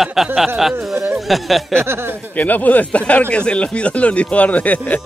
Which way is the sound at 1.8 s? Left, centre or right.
Right.